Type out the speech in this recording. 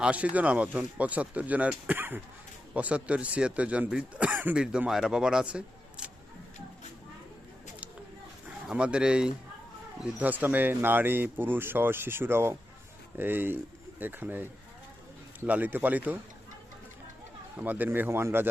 80 জনের মতন, 75 জনের 75-76 জন বৃদ্ধ মায়েরা বাবারা আছে। আমাদের এই বৃদ্ধাশ্রমে নারী পুরুষ সহ শিশুরাও এই এখানে লালিত পালিত। আমাদের মেহমানরা।